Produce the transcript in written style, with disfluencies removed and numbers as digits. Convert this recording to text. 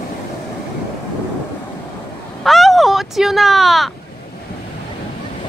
아우, 지훈아.